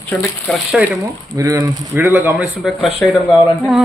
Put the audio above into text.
చూడండి, crush item. మీరు వీడియోలో గమనిస్తుంటే క్రష్ ఐటమ్ కావాలంటే.